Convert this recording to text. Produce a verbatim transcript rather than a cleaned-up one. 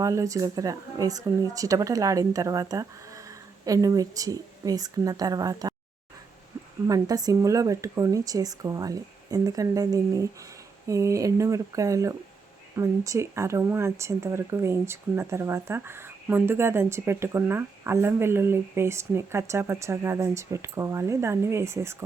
ఆవాలు, జీలకర్ర వేసుకుని చిటపటలాడిన తర్వాత ఎండుమిర్చి వేసుకున్న తర్వాత మంట సిమ్ములో పెట్టుకొని చేసుకోవాలి. ఎందుకంటే దీన్ని ఈ ఎండుమిరపకాయలు మంచి అరోమా వచ్చేంత వరకు వేయించుకున్న తర్వాత ముందుగా దంచి పెట్టుకున్న అల్లం వెల్లుల్లి పేస్ట్ని కచ్చా పచ్చాగా దంచి పెట్టుకోవాలి. దాన్ని వేసేసుకోవాలి.